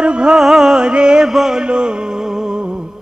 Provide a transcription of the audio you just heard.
ঘরে বলো।